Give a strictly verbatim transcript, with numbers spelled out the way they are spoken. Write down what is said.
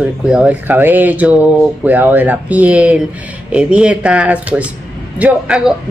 El cuidado del cabello, cuidado de la piel, eh, dietas, pues yo hago.